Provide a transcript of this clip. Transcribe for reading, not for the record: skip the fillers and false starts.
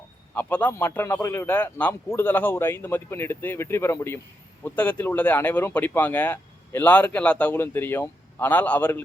அப்போ தான் மற்ற நபர்களை விட நாம் கூடுதலாக ஒரு 5 மதிப்பெண் எடுத்து வெற்றி பெற முடியும். புத்தகத்தில் உள்ளதை அனைவரும் படிப்பாங்க, எல்லாருக்கும் எல்லா தகவலும் தெரியும். ஆனால் அவர்கள்.